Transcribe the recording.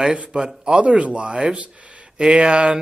But others' lives. And